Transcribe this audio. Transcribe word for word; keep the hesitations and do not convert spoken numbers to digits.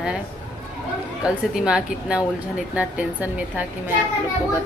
है। कल से दिमाग इतना उलझन, इतना टेंशन में था कि मैं आप लोग को।